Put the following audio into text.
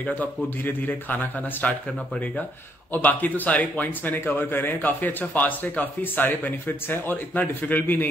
तो आपको धीरे धीरे खाना खाना स्टार्ट करना पड़ेगा। और बाकी तो सारे पॉइंट्स मैंने कवर करे हैं। काफी अच्छा फास्ट है, काफी सारे बेनिफिट्स हैं और इतना डिफिकल्ट भी नहीं।